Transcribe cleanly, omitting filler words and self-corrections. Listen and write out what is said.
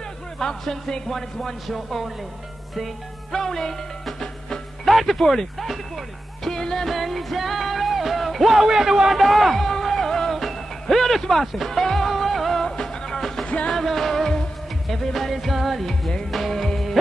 Action take one is one show only. See, rolling. 90-40. Kilimanjaro. What we in the wonder? Oh, Hear this massive. Oh, Jaro. Everybody's calling your name.